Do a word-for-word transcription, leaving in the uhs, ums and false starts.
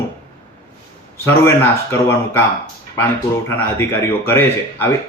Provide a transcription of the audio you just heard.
સર્વેનાશ કરવાનું કામ પાણી પુરવઠાના અધિકારીઓ કરે છે. આવી.